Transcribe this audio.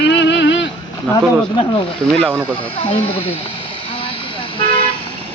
नको. तुम्ही लावू नको साहेब. माझी पकडतो.